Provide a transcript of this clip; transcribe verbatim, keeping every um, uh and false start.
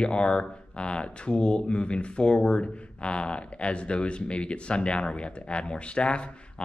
Our uh, tool moving forward uh, as those maybe get sundown or we have to add more staff.